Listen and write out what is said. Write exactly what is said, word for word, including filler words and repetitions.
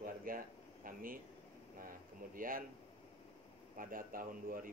Keluarga kami. Nah, kemudian pada tahun dua ribu.